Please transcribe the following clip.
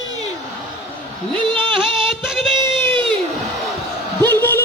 লিল্লাহে তাকবীর। বুলবুল।